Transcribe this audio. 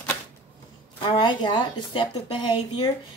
All right, yeah, deceptive behavior.